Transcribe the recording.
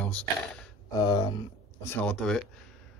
That's how I do it.